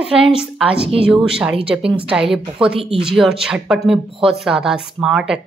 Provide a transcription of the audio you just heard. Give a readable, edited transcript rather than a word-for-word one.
Friends, आज की जो साड़ी ड्रेपिंग स्टाइल है बहुत ही इजी और झटपट में बहुत ज़्यादा स्मार्ट।